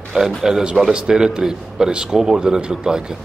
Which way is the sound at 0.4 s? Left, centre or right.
Centre.